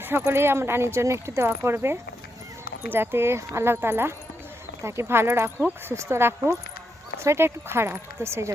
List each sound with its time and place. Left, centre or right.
0.3 s speech: right